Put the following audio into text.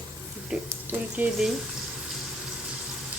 একটু উল্টিয়ে দিই।